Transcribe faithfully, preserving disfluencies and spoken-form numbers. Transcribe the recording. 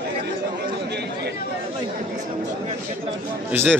اش داير؟